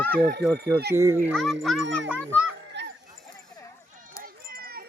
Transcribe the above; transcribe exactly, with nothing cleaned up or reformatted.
Okay okay okay okay.